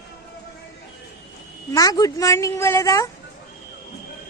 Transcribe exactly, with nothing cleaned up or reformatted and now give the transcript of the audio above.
মা, good morning বলে দাও।